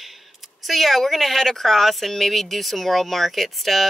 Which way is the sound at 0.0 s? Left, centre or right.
Centre.